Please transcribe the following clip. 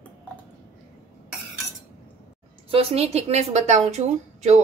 સોસની thickness બતાવું છું, જુઓ.